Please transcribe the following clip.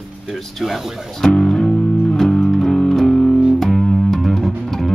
There's two amplifiers.